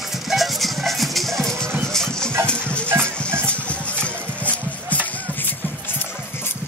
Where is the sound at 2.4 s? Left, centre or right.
Centre.